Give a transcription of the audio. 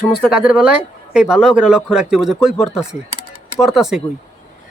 সমস্ত কাজের বেলায় এই ভালো করে লক্ষ্য রাখতে হবে যে কই পড়তাছে, পড়তাছে কই।